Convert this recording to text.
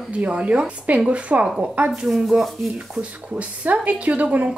Di olio. Spengo il fuoco, aggiungo il couscous e chiudo con un